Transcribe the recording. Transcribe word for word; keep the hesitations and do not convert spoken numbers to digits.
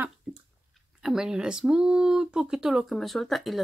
Miren, es muy poquito lo que me suelta y la